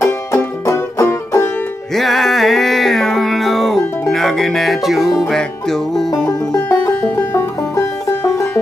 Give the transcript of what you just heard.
Here I am, Lord, knocking at your back door.